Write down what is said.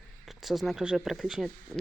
Co oznacza, że praktycznie.